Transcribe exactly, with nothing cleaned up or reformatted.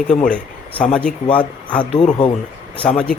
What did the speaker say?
भूमिकेमुळे सामाजिक वाद हा दूर होऊन सामाजिक.